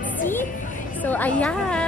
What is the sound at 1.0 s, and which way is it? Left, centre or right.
Speech, centre.